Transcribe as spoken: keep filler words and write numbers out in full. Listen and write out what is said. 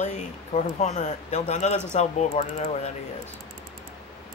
Carvana Delta. I know that's a South Boulevard. I know where that is.